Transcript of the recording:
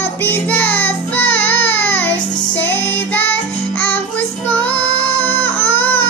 I'll be the first to say that I was wrong.